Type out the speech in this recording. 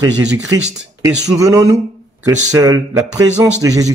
Jésus-Christ. Et souvenons-nous que seule la présence de Jésus.